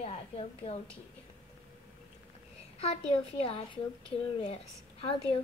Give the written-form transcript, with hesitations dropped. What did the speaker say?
I feel guilty. How do you feel? I feel curious. How do you